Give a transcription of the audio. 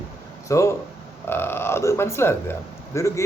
So അത് മനസ്സിലാക്കുക, ഇതൊരു.